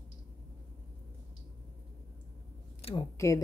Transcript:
Okay.